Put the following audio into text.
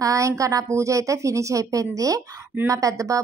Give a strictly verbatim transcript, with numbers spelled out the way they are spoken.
ఇంకా నా పూజ అయితే ఫినిష్ అయిపోయింది. మా పెద్ద బాబు.